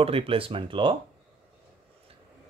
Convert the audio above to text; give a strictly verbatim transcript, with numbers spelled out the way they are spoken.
రీప్లేస్మెంట్లో.